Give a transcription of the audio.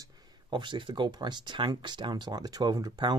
Obviously, if the gold price tanks down to like the £1,200